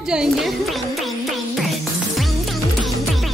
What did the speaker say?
जाएंगे।